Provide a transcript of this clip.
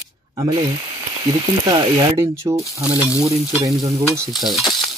ಆಮೇಲೆ ಇದಕ್ಕಿಂತ 2 ಇಂಚು, ಆಮೇಲೆ 3 ಇಂಚು ರೈನ್ ಗನ್ಗಳು ಸಿಗ್ತವೆ.